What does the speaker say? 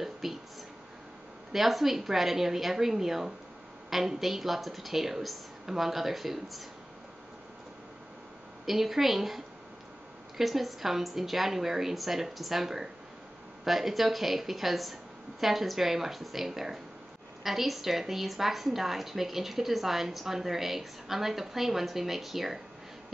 Of beets. They also eat bread at nearly every meal, and they eat lots of potatoes, among other foods. In Ukraine, Christmas comes in January instead of December, but it's okay because Santa is very much the same there. At Easter, they use wax and dye to make intricate designs on their eggs, unlike the plain ones we make here.